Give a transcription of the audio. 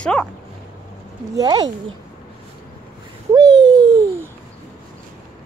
Så. Yay! Wee!